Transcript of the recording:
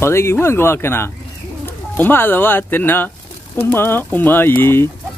Odaygii weynka waa kanaa. Umaada waa tanaa, umaa umaaye.